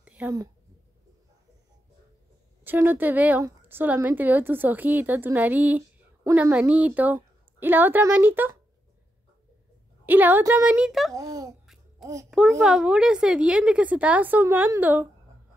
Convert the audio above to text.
Te amo. Yo no te veo, solamente veo tus ojitos, tu nariz, una manito. ¿Y la otra manito? ¿Y la otra manito? Por favor, ese diente que se está asomando.